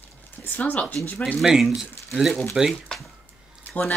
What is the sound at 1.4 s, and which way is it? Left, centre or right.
Speech, centre.